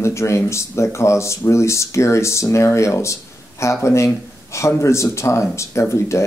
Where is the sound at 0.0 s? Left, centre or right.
Left.